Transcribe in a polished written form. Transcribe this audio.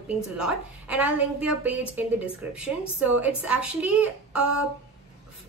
Means a lot, and I'll link their page in the description. So it's actually a